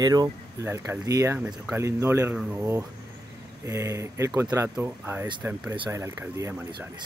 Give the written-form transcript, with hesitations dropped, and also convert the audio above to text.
Pero la alcaldía Metrocali no le renovó el contrato a esta empresa de la alcaldía de Manizales.